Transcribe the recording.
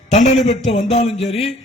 தண்டனை பெற்று வந்தாலும் சரி,